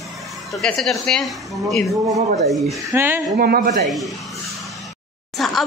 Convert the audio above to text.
तो कैसे करते हैं? वो मम्मा बताएगी। हैं? वो मम्मा बताएगी। अब।